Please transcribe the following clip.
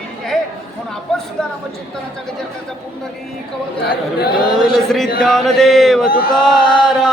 आहे. म्हणून आपण सुद्धा नामचिंतनाचा गजर करायचा. पुंडलिक विठ्ठल श्री ज्ञानदेव तुकाराम.